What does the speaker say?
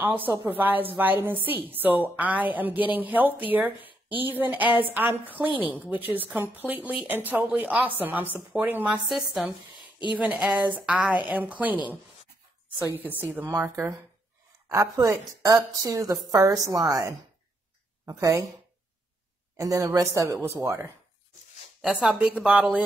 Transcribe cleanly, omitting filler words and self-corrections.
Also provides vitamin C. So I am getting healthier even as I'm cleaning, which is completely and totally awesome. I'm supporting my system even as I am cleaning. So you can see the marker. I put up to the first line, okay? And then the rest of it was water. That's how big the bottle is.